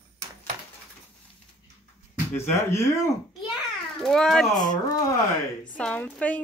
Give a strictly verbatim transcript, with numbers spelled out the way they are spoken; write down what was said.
Is that you? Yeah. What? All right. Something.